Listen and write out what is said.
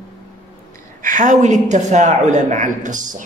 حاول التفاعل مع القصة.